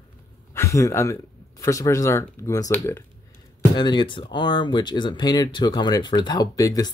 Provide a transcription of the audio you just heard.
I mean, first impressions aren't going so good. And then you get to the arm, which isn't painted to accommodate for how big this